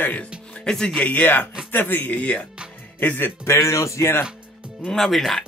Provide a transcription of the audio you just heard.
There it is. It's a yeah, yeah. It's definitely a yeah, yeah. Is it better than Oceania? Maybe not.